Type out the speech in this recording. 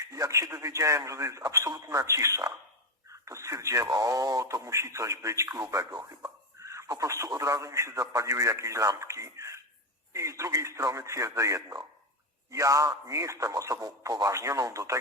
Jak się dowiedziałem, że to jest absolutna cisza, to stwierdziłem, o, to musi coś być grubego chyba. Po prostu od razu mi się zapaliły jakieś lampki i z drugiej strony twierdzę jedno. Ja nie jestem osobą upoważnioną do tego,